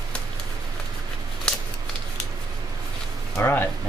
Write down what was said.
Alright,